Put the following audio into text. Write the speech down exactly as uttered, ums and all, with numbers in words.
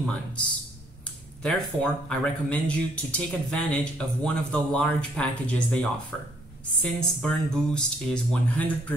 Months. Therefore, I recommend you to take advantage of one of the large packages they offer. Since Burn Boost is one hundred percent.